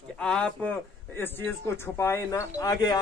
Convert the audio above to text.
कि आप इस चीज को छुपाए ना, आगे।